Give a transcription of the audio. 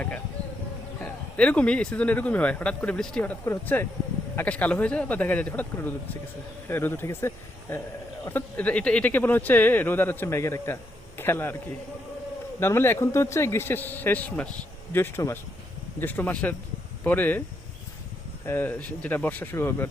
ঢাকা। হ্যাঁ, এরকমই এই সিজনে এরকমই হয়, হঠাৎ করে বৃষ্টি, হঠাৎ করে হচ্ছে আকাশ কালো হয়ে যায়, বা দেখা যায় যে হঠাৎ করে রোদ উঠে গেছে, রোদ উঠে গেছে। অর্থাৎ এটাকে বলা হচ্ছে রোদ আর হচ্ছে মেঘের একটা খেলা আর কি। নর্মালি এখন তো হচ্ছে গ্রীষ্মের শেষ মাস, জ্যৈষ্ঠ মাস। জ্যৈষ্ঠ মাসের পরে যেটা বর্ষা শুরু হবে।